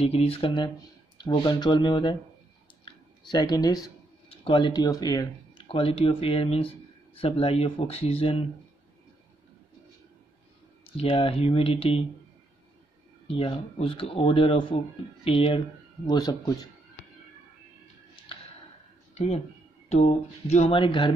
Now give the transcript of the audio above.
Decrease करना है, वो कंट्रोल में होता है। Second is quality of air. Quality of air means supply of oxygen या ह्यूमिडिटी या उसका order of air, वो सब कुछ, ठीक है। तो जो हमारे घर।